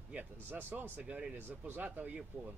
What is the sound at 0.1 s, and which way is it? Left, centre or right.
Speech, right.